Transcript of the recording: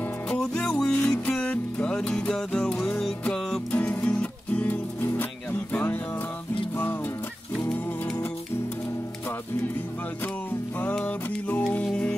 For the wicked carried the way captivity. Fire be mount. Oh, believers of Babylon.